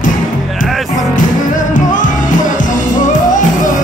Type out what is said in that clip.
Yes!